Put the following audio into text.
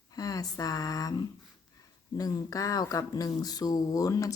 53 19กับ10นะ